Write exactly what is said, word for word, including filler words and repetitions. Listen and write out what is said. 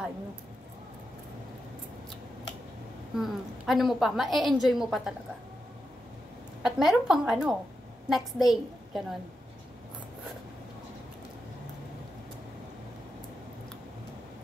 Nyo. Mm-mm. Ano mo pa, ma-enjoy mo pa talaga. At meron pang ano, next day. Ganon.